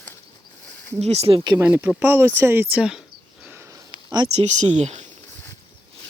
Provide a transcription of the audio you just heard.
Дві сливки в мене пропало, ця і ця, а ці всі є.